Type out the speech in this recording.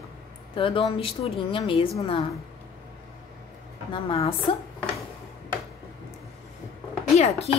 Então, eu dou uma misturinha mesmo na massa. E aqui